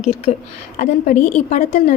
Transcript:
அதன்படி இப்படத்தில்.